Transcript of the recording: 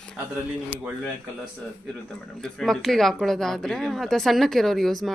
ಅದರಲ್ಲಿ ನಿಮಗೆ ಒಳ್ಳೆ ಕಲರ್ಸ್ ಇರುತ್ತೆ ಮೇಡಮ್, ಡಿಫ್ರೆಂಟ್. ಮಕ್ಳಿಗೆ ಹಾಕೊಳ್ಳೋದಾದ್ರೆ ಅಥವಾ ಸಣ್ಣಕ್ಕಿರೋರು ಯೂಸ್.